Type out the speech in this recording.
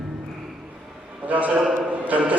안녕하세요.